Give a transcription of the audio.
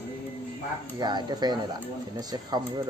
Gài cái phe này lại thì nó sẽ không có.